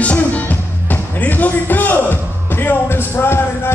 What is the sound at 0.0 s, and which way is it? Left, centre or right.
Music, left.